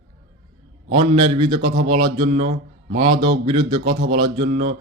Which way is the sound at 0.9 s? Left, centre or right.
Centre.